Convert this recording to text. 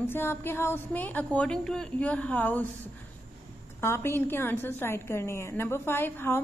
से आपके हाउस में? According to your house आपने इनके आंसर्स राइट करने हैं। Number 5, how